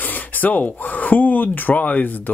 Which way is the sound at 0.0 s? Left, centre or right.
Left.